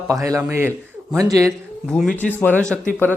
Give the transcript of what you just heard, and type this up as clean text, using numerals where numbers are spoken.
पाहायला मिळेल. म्हणजेच भूमीची स्मरणशक्ती परत.